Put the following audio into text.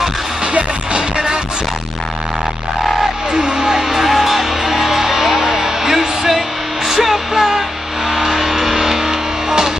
Yes, and I do. You sing, Sublime.